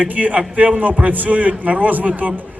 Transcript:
Які активно працюють на розвиток.